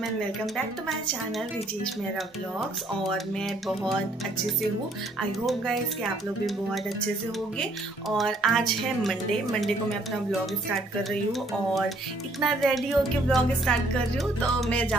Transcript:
And welcome back to my channel Richesh Mehra vlogs. और मैं बहुत अच्छे से हूँ। I hope guys कि आप लोग भी बहुत अच्छे से होंगे। और आज है मंडे। मंडे को मैं अपना व्लॉग स्टार्ट कर रही हूँ और इतना रेडी होके व्लॉग स्टार्ट कर रही हूँ। तो मैं जा